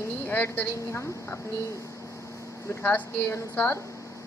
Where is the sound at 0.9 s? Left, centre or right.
Left.